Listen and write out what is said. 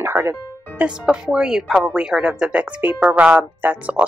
Heard of this before, you've probably heard of the Vicks VapoRub. That's